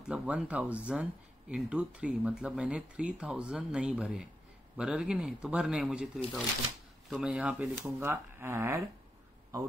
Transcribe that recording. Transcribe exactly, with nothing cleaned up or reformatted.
मतलब one thousand into three, मतलब मैंने थ्री थाउजेंड नहीं भरे, बराबर कि नहीं? तो भरने हैं मुझे थ्री थाउजेंड, तो मैं यहाँ पे लिखूंगा ऐड।